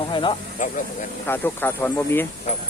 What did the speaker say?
ให้เนาะ ครับ รับประกัน ขาทุกขาถอนบ่มี ครับ